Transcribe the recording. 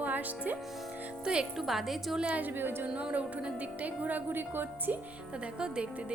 আসছে, তো একটু বাদেই চলে আসবে, ওই জন্য আমরা উঠোনের দিকটাই ঘোরাঘুরি করছি। তো দেখো দেখতে।